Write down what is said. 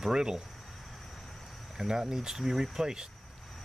Brittle, and that needs to be replaced.